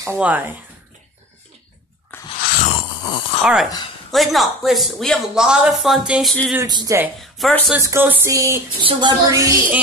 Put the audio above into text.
Why? Alright. No, listen, we have a lot of fun things to do today. First, let's go see Celebrity.